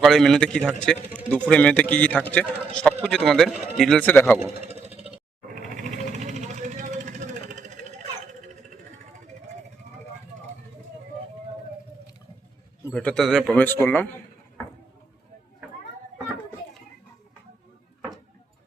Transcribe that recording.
সকালের মেনুতে কী থাকছে, দুপুরের মেনুতে কী কী থাকছে, সব কিছু তোমাদের ডিটেলসে দেখাবো। ভেতরটাতে প্রবেশ করলাম।